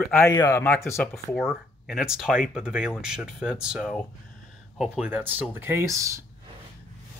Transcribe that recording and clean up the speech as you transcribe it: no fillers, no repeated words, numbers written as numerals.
I mocked this up before, and it's tight, but the valance should fit, so hopefully that's still the case.